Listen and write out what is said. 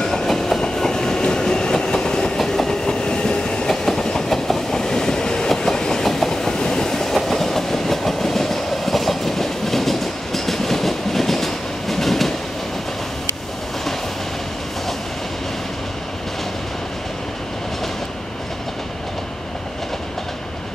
(no speech)